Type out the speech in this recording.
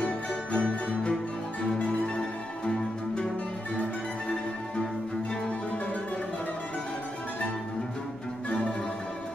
(no speech)